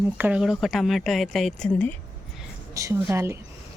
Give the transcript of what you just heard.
ఇక్కడ కూడా ఒక టమాటో అయితే అవుతుంది, చూడాలి.